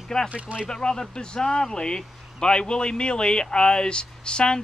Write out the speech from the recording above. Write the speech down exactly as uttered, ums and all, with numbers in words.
Graphically, but rather bizarrely, by Willie Maley as Sandy.